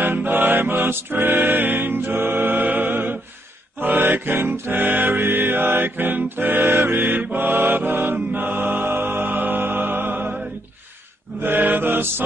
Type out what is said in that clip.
And I'm a stranger. I can tarry but a night. There the